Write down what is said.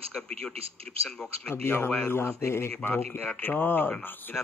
का video description box में दिया हुआ अभी हम है। रूल्स देखने के यहाँ पे एक दो बाद ही मेरा ट्रेड कॉपी चार। करना, बिना।